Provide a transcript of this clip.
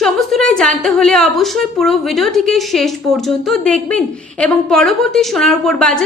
সমস্তটাই জানতে হলে অবশ্যই পুরো ভিডিওটিকে শেষ পর্যন্ত দেখবেন এবং পরবর্তী সোনার উপর বাজার।